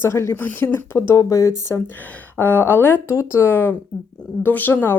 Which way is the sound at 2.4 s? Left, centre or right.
Left.